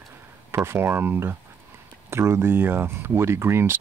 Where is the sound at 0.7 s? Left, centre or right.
Right.